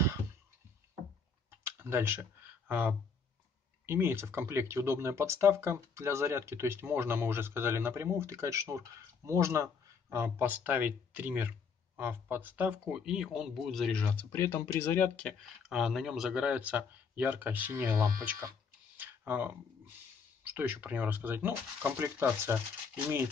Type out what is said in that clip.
Дальше. Имеется в комплекте удобная подставка для зарядки, то есть можно, мы уже сказали, напрямую втыкать шнур, можно поставить триммер в подставку, и он будет заряжаться. При этом при зарядке на нем загорается яркая синяя лампочка. Что еще про него рассказать? Ну, комплектация имеется.